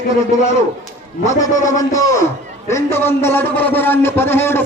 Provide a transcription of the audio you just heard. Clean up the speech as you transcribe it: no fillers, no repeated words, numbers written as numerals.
రెడ్డి గారు మొదటి రౌండ్ 200 అడుగుల దూరాన్ని 17.